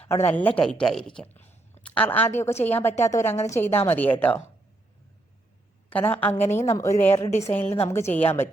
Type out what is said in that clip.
അവിടെ നല്ല ടൈറ്റായിരിക്കും. ആദ്യമൊക്കെ ചെയ്യാൻ പറ്റാത്തവരങ്ങനെ ചെയ്താൽ മതി കേട്ടോ. കാരണം അങ്ങനെയും ഒരു വേറൊരു ഡിസൈനിൽ നമുക്ക് ചെയ്യാൻ പറ്റും.